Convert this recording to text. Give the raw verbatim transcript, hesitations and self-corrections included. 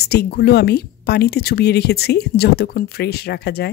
স্টিকগুলো আমি পানিতে চুবিয়ে রেখেছি যতক্ষণ ফ্রেশ রাখা যায়।